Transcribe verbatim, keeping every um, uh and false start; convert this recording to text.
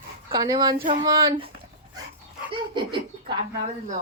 কানে মান সম্মান। কাঠ নাড়া দিল।